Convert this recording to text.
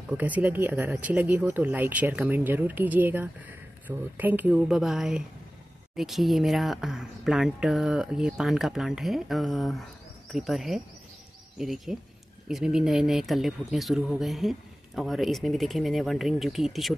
आपको कैसी लगी? अगर अच्छी लगी हो तो like share comment ज़रूर कीजिएगा। So thank you, bye bye. देखिए ये मेरा प्लांट, ये पान का प्लांट है, क्रीपर है। ये देखिए इसमें भी नए नए कल्ले फूटने शुरू हो गए हैं। और इसमें भी देखिए मैंने वंडरिंग जो कि इतनी छोटी।